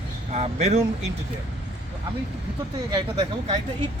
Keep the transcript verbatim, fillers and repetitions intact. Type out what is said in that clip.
Maroon interior. তো আমি একটু ভিতর থেকে গাড়িটা দেখাবো। গাড়িটা একটু।